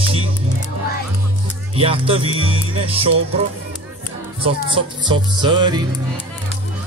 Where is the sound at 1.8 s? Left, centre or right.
Centre.